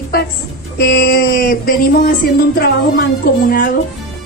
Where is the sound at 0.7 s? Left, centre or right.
Left.